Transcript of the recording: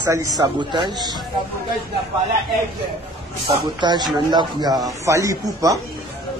Sali sabotage. Sabotage na ndako ya Fally Ipupa.